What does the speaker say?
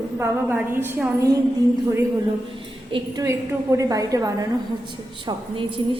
বাবা বাড়ি এসে অনেক দিন ধরে হলো, একটু একটু করে বাড়িটা বানানো হচ্ছে। স্বপ্নের জিনিস।